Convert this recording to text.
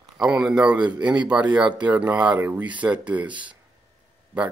I want to know if anybody out there know how to reset this back.